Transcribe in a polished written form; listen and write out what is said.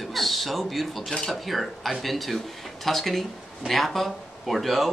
It was so beautiful. Just up here, I've been to Tuscany, Napa, Bordeaux.